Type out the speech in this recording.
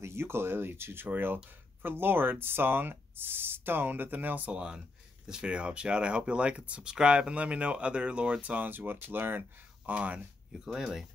The ukulele tutorial for Lorde's song, Stoned at the Nail Salon. This video helps you out. I hope you like it, subscribe, and let me know other Lorde songs you want to learn on ukulele.